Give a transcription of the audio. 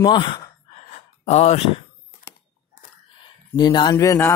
और 99 नाम।